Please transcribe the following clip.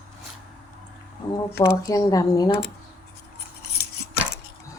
ของโอปอเคียงดำนี่เนาะ